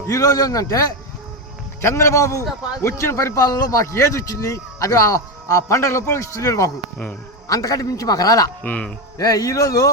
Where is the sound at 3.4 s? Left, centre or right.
Left.